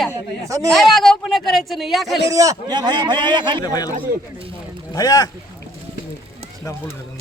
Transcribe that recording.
काय आगाऊपणा करायचं नाही, या खाली. या भैया, भैया या खाली. भैया.